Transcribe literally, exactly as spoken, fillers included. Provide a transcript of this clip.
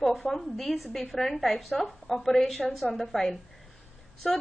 Perform these different types of operations on the file. So.